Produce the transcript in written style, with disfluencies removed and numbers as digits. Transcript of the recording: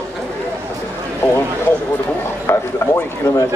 Volgende voor de boeg. Hij heeft een mooie kilometer.